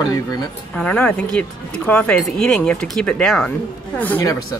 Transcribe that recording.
Part of the agreement. I don't know. I think you to qualify as eating, you have to keep it down. You never said.